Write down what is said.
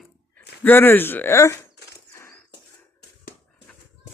Garajı.